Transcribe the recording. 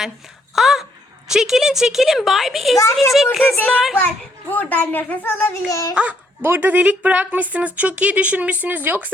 Ah, çekilin çekilin, Barbie ezilecek Zaten burada kızlar. delik var. Buradan nefes alabilir. Ah, burada delik bırakmışsınız. Çok iyi düşünmüşsünüz. Yoksa